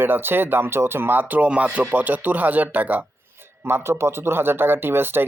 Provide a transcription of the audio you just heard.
আছে। দাম চাওয়া হচ্ছে মাত্র মাত্র 75,000 টাকা, মাত্র 75,000 টাকা। টিভিএস।